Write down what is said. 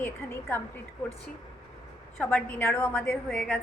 এখানেই কমপ্লিট করছি। সবার ডিনারও আমাদের হয়ে গেছে।